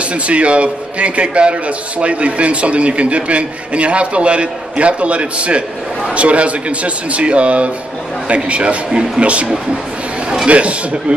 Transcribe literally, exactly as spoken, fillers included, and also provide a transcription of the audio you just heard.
Consistency of pancake batter that's slightly thin, something you can dip in, and you have to let it you have to let it sit. So it has the consistency of, thank you, chef. Merci beaucoup. This.